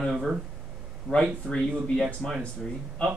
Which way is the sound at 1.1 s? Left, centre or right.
Centre.